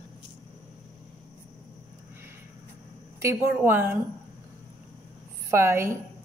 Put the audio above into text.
1 1 5.